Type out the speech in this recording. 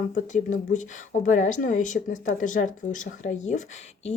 Потрібно бути обережною, щоб не стати жертвою шахраїв. І